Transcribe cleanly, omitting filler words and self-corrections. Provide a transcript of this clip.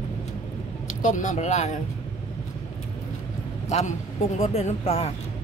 ต้มน้ำปลาร้า ตำปรุงรสด้วยน้ำปลา